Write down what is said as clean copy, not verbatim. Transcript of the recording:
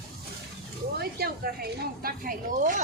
โอ้ย เจ้าก็ให้น้องตักให้โลด